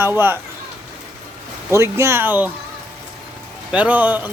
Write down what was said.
Awa. Urig nga oh. Pero ang